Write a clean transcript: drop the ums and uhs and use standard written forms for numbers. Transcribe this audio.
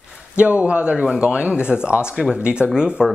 Yo, how's everyone going? This is Oscar with Detail Guru for